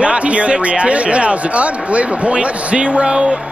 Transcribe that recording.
Not hear the reaction. 10,000. Unbelievable. 0.